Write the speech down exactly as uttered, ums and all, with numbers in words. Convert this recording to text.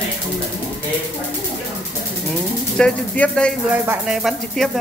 Ừ, chơi trực tiếp đây, vừa bạn này bắn trực tiếp đây.